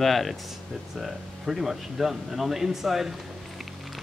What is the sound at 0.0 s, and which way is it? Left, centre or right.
Speech, centre.